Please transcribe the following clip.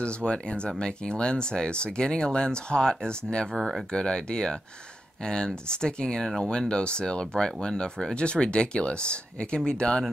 Is what ends up making lens haze. So getting a lens hot is never a good idea. And sticking it in a windowsill, a bright window for it, it's just ridiculous. It can be done in